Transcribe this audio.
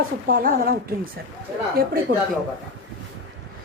சுப்பாலாம் அதெல்லாம் விட்டுருங்க சார். எப்படி கொடுப்பீங்க?